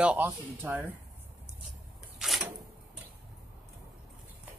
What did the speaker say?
Off of the tire.